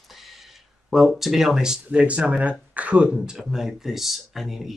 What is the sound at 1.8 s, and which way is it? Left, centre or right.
Speech, right.